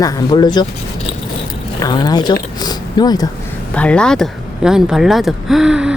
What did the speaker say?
안 불러줘? 안 해줘? 누가 발라드. 요 아이는 발라드.